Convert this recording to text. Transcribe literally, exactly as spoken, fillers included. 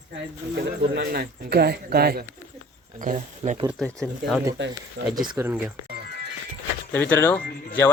पूर्ण नाही. काय काय काय नाही पुरतोय, चल जाऊ दे, ॲडजस्ट करून घ्या. तर मित्रांनो, जेव्हा.